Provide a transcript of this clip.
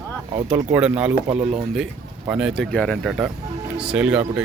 అవతల కూడా 4 పళ్ళల్లో ఉంది. పని అయితే గ్యారెంటీ అట. సేల్ కాకుండా.